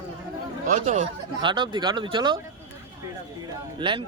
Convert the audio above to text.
ওই তো ঘাট অব্দি, ঘাট অব্দি চলো। লাইন।